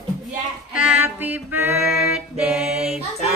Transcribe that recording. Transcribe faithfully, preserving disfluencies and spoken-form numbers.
Yeah. Happy birthday.